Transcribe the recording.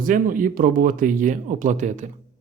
Корзину і пробувати її оплатити.